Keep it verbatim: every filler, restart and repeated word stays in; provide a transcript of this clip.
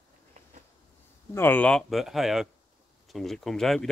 Not a lot, but hey-ho. As long as it comes out, we